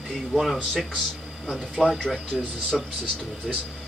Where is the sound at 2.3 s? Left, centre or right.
Centre.